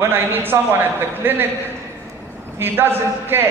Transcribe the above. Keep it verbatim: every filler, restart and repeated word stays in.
When I meet someone at the clinic, he doesn't care.